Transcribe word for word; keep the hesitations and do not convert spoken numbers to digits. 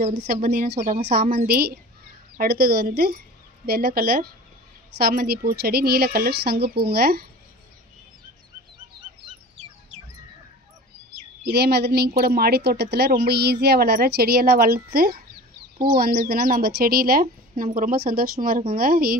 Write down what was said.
இது வந்து செவ்வந்தின்னு சொல்கிறாங்க, சாமந்தி. அடுத்தது வந்து வெள்ளை கலர் சாமந்தி பூச்செடி, நீல கலர் சங்கு பூங்க. இதே மாதிரி நீங்கள் கூட மாடி தோட்டத்தில் ரொம்ப ஈஸியாக வளர செடியெல்லாம் வளர்த்து பூ வந்ததுன்னா நம்ம செடியில் நமக்கு ரொம்ப சந்தோஷமாக இருக்குங்க.